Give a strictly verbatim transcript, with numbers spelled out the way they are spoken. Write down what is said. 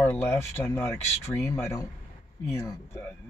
Left. I'm not extreme. I don't, you know,